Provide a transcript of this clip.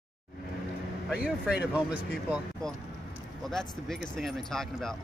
Are you afraid of homeless people? Well, that's the biggest thing I've been talking about.